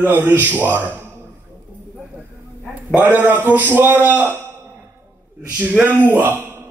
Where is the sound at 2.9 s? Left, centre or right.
Right.